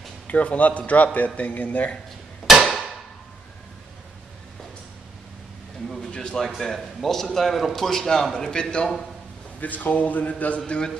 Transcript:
Careful not to drop that thing in there. And move it just like that. Most of the time it'll push down, but if it don't, if it's cold and it doesn't do it,